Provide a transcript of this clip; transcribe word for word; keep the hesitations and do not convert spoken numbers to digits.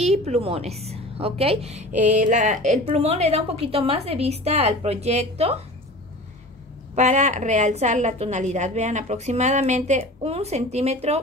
Y plumones, ¿ok? Eh, la, el plumón le da un poquito más de vista al proyecto para realzar la tonalidad. Vean, aproximadamente un centímetro.